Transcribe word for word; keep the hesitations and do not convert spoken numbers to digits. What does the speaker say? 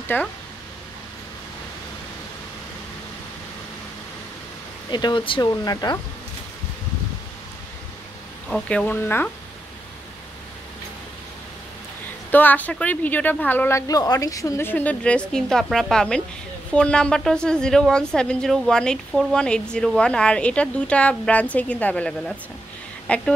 এটা এটা হচ্ছে ওড়নাটা। ওকে, ওড়না। তো আশা করি ভিডিওটা ভালো লাগলো। অনেক সুন্দর সুন্দর ড্রেস কিন্তু আপনারা পাবেন। ফোন নাম্বারটা হচ্ছে zero one seven zero one eight four one eight zero one. আর এটা দুইটা ব্রাঞ্চে কিন্তু অ্যাভেলেবেল আছে। একটা।